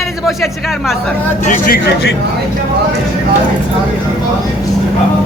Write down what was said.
Boşa çıkarmasın. Cik cik cik cik.